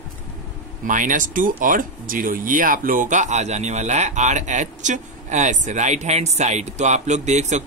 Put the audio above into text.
-2 और 0। ये आप लोगों का आ जाने वाला है RHS, right hand side. तो आप लोग देख सकते।